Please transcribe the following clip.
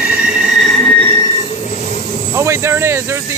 Oh wait, there it is. There's the